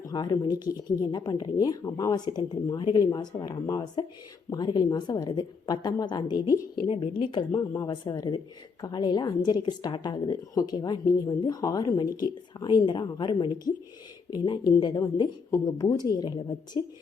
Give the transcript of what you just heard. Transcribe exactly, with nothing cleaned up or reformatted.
ஆறு மணிக்கு நீங்கள் என்ன பண்ணுறீங்க, அமாவாசை தினத்தில் மார்கழி மாதம் வர அமாவாசை மார்கழி மாதம் வருது பத்தொம்பதாம் தேதி, ஏன்னா வெள்ளிக்கிழமை அமாவாசை வருது. காலையில் அஞ்சரைக்கு ஸ்டார்ட் ஆகுது. ஓகேவா? நீங்கள் வந்து ஆறு மணிக்கு, சாயந்தரம் ஆறு மணிக்கு ஏன்னா இந்த இதை வந்து உங்கள் பூஜை அறையில் வச்சு.